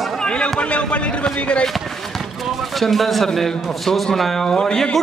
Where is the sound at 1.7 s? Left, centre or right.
Centre.